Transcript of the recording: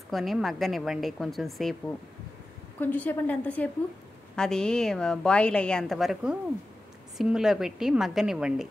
కొని మగ్గనివ్వండి కొంచెం సేపు. కొంచెం సేపు అంటే ఎంతసేపు? అది బాయిల్ అయ్యేంత వరకు సిమ్ములో పెట్టి మగ్గనివ్వండి.